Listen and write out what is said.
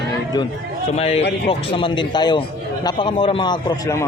Jun. So may Crocs naman din tayo. Napakamura mga Crocs lang mga.